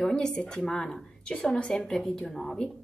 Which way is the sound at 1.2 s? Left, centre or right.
Left.